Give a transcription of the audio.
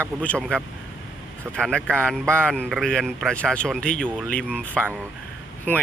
คุณผู้ชมครับ สถานการณ์บ้านเรือนประชาชนที่อยู่ริมฝั่ง ห้วย